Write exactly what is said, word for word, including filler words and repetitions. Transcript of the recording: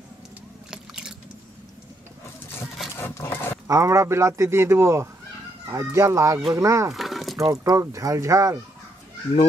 আমরা বিলাতি দিয়ে দেবো। আর যা লাগবে না, টক টক ঝাল ঝাল।